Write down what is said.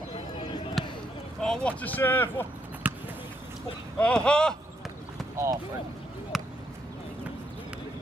Oh, what a serve! What? Uh-huh. Oh, Fred.